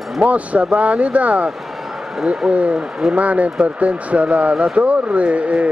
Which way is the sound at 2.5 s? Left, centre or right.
Right.